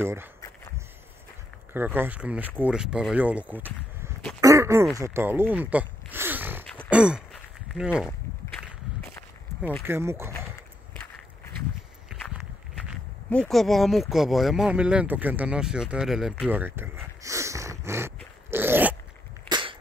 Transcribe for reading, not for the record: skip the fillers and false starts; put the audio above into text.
Kerran 26. päivä joulukuuta. Sataa lunta. Joo. Oikein mukavaa. Mukavaa, mukavaa. Ja Malmin lentokentän asioita edelleen pyöritellään.